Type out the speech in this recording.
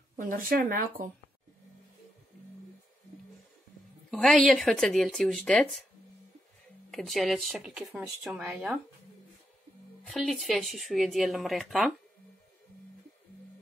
ونرجع معكم. وها هي الحوته ديالتي وجدات، كتجي على هذا الشكل كيف ما شفتوا معايا. خليت فيها شي شوية ديال المريقه.